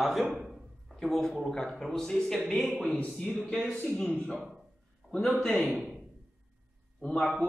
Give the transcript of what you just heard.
Que eu vou colocar aqui para vocês, que é bem conhecido, que é o seguinte, ó. Quando eu tenho uma